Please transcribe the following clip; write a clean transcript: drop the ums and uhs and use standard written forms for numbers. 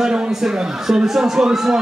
I don't want to sing them. So this song's called This.